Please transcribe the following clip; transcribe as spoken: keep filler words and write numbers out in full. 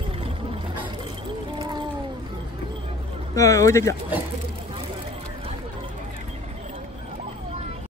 あ、置いてきた。